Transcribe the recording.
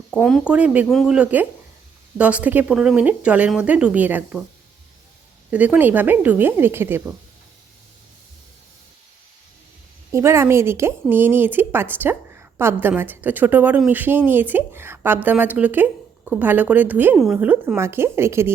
কম করে বেগুনগুলোকে 10 থেকে 15 মিনিট জলের মধ্যে ডুবিয়ে রাখবো। তো দেখুন, এইভাবে ডুবিয়ে রেখে দেব। এবার আমি এদিকে নিয়ে নিয়েছি 5টা পাবদা মাছ। তো ছোটো বড় মিশিয়ে নিয়েছি। পাবদা মাছগুলোকে খুব ভালো করে ধুয়ে নুন হলুদ মাখিয়ে রেখে দিয়েছি।